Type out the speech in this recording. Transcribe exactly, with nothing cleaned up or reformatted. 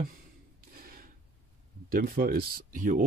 Dämpfer ist hier oben.